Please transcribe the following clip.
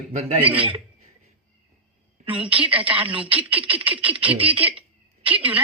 มันได้ไง หนูคิดอาจารย์หนูคิดคิดคิดคิดคิดคิดคิดคิดคิดอยู่นะ